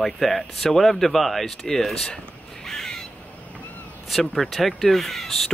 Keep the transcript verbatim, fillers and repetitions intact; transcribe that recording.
Like that. So what I've devised is some protective